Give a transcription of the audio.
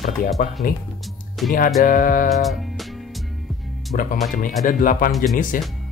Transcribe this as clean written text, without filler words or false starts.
Seperti apa nih? Ini ada berapa macam nih? Ada 8 jenis ya.